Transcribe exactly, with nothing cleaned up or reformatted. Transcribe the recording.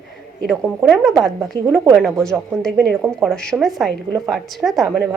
এরকম করে আমরা বাদ বাকিগুলো করে নেবো। যখন দেখবেন এরকম করার সময় সাইডগুলো ফাটছে না, তার মানে।